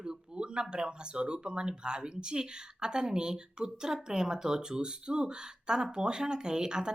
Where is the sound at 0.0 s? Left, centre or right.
Right.